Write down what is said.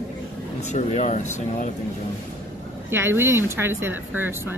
I'm sure we are saying a lot of things wrong. Yeah, we didn't even try to say that first one.